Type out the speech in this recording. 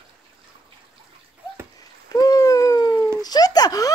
Chuta!